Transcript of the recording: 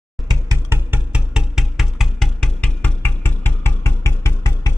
(no speech)